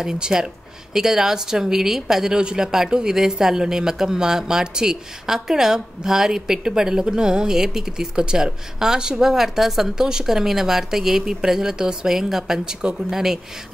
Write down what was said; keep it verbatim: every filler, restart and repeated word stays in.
సాధించారు. ఇక రాష్ట్రం వీడి పది రోజుల పాటు విదేశాల్లోనే మకం మార్చి అక్కడ భారీ పెట్టుబడులను ఏపీకి తీసుకొచ్చారు. ఆ శుభవార్త, సంతోషకరమైన వార్త ఏపీ ప్రజలతో స్వయంగా పంచుకోకుండానే.